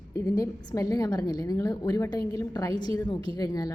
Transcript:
ഇതിന്റെ സ്മെല്ല് ഞാൻ പറഞ്ഞില്ലേ, നിങ്ങൾ ഒരു വട്ടമെങ്കിലും ട്രൈ ചെയ്ത് നോക്കിക്കഴിഞ്ഞാൽ.